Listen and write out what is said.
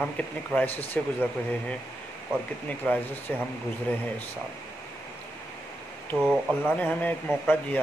हम कितने क्राइसिस से गुज़र रहे हैं और कितने क्राइसिस से हम गुज़रे हैं इस साल। तो अल्लाह ने हमें एक मौका दिया।